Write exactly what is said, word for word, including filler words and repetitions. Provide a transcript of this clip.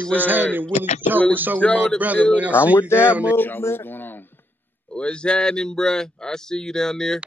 What's happening, Willie Joe? Willie What's up with my brother, man? I see you I'm with that down there. movement. Y'all, what's going on? What's happening, bruh? I see you down there.